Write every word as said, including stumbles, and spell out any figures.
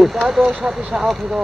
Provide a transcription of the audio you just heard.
Dadurch habe ich ja auch wieder.